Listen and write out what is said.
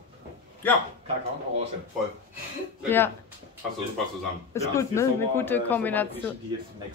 Ja. Kakao und Orange. Voll. Ja. Passt doch super zusammen. Ist gut, ne? Eine gute Kombination. Die jetzt.